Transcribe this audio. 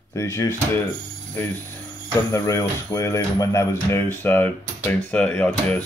These done the real squeal even when they was new, so it's been 30 odd years.